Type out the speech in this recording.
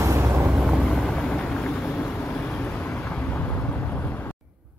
(no speech)